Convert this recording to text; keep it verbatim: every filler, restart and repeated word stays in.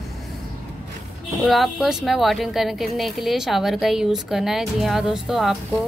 और आपको इसमें वाटरिंग करने के लिए शावर का ही यूज़ करना है। जी हाँ दोस्तों, आपको।